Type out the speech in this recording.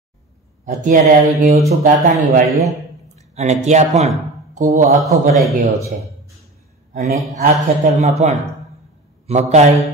અત્યારે આવી ગયો છું કાકાની વાડીએ અને ત્યાં પણ કૂવો આખો ભરાઈ ગયો છે અને આ ખેતરમાં પણ મકાઈ.